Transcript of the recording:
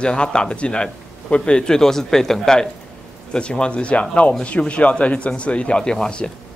下，他打得进来会被最多是被等待的情况之下，那我们需不需要再去增设一条电话线？